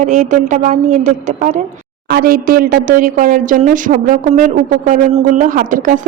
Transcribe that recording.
এই তেলটা বানিয়ে দেখতে পারেন। আর এই তেলটা তৈরি করার জন্য সব রকমের উপকরণগুলো হাতের কাছে।